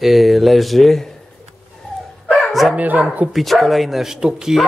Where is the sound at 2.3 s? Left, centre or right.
Centre.